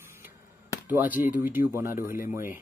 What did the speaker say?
To aji etu video bana tu hoile moi.